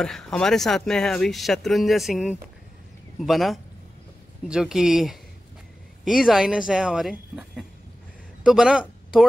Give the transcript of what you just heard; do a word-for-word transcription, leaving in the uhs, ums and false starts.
हमारे साथ में है अभी शत्रुंजय सिंह बना, जो कि his Highness है हमारे। तो बना थोड़ा।